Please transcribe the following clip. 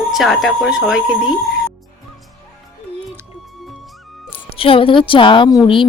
চাটা করে সবাইকে দিই। সবাই থেকে চা মুড়ি।